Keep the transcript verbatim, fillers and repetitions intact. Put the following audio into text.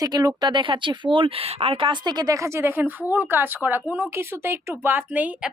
থেকে লুকটা দেখাচ্ছি ফুল, আর কাছ থেকে দেখাচ্ছি, দেখেন ফুল কাজ করা, কোনো কিছুতে একটু বাদ নেই।